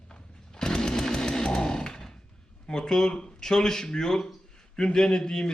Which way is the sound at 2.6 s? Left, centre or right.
Left.